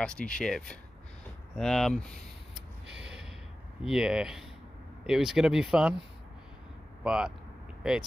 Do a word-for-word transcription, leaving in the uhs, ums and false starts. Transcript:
Rusty Chev. Um, yeah, it was gonna be fun, but it's